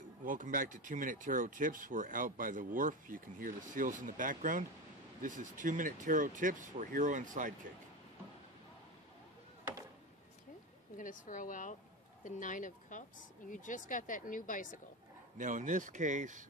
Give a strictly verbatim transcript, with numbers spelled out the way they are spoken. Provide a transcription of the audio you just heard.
Welcome back to Two Minute Tarot Tips. We're out by the wharf. You can hear the seals in the background. This is Two Minute Tarot Tips for Hero and Sidekick. Okay, I'm gonna throw out the Nine of Cups. You just got that new bicycle. Now in this case,